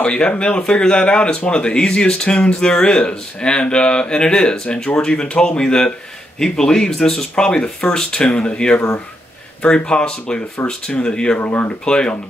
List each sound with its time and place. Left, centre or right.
0.0 s speech: left
9.8 s speech: centre